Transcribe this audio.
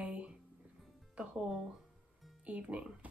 The whole evening.